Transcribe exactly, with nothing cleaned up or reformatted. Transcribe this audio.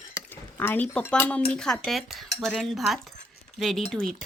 आणि papa mummy खात आहेत वरण भात, ready to eat.